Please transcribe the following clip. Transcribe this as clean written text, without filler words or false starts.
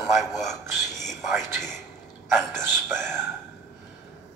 My works, ye mighty, and despair.